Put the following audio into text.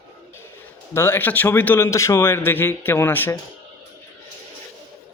দাদা, একটা ছবি তোলেন তো সবাইয়ের, দেখি কেমন আসে।